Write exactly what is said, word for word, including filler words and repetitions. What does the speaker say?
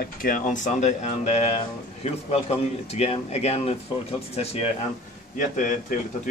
Uh, on Sunday and uh, huge welcome again, again for Celtic Test here and jättetrevligt att du.